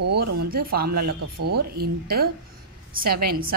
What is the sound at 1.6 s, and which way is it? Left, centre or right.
A woman's voice, right.